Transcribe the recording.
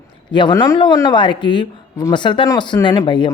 యవ్వనంలో ఉన్న వారికి ముసలితనం వస్తుందని భయం.